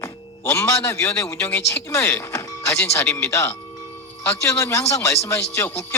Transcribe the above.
원만한 위원회 운영의 책임을 가진 자리입니다. 박지원 의원님 항상 말씀하시죠. 국회.